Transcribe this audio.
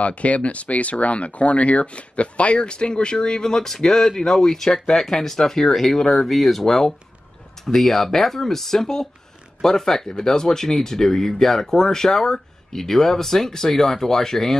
Cabinet space around the corner here. The fire extinguisher even looks good. You know, we check that kind of stuff here at Haylett RV as well. The bathroom is simple but effective. It does what you need to do. You've got a corner shower. You do have a sink, so you don't have to wash your hands.